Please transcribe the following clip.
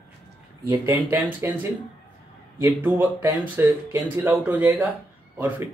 ये 10 times cancel, ये 2 times cancel out हो जाएगा और फिर।